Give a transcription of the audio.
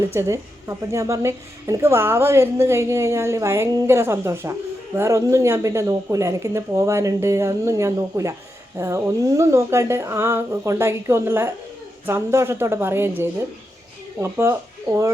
വിളിച്ചത്. അപ്പം ഞാൻ പറഞ്ഞു, എനിക്ക് വാവ വരുന്നു കഴിഞ്ഞ് കഴിഞ്ഞാൽ ഭയങ്കര സന്തോഷമാണ്, വേറെ ഒന്നും ഞാൻ പിന്നെ നോക്കൂല, എനിക്കിന്ന് പോകാനുണ്ട് അതൊന്നും ഞാൻ നോക്കൂല, ഒന്നും നോക്കാണ്ട് ആ കൊണ്ടാക്കിക്കോ എന്നുള്ള സന്തോഷത്തോടെ പറയുകയും ചെയ്ത്. അപ്പോൾ.